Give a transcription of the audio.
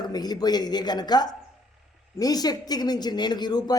మిగిలిపోయేది ఇదే కనుక మీ శక్తికి మించి నేను ఈ రూపాయి.